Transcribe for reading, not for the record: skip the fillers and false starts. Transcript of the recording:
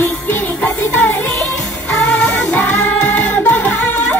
一気に勝ち取れ。 We are number one.